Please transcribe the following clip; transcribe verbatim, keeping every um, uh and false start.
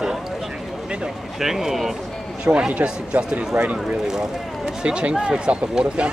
Cheng or? Sean, he just adjusted his rating really well. See Cheng flicks up the water fountain.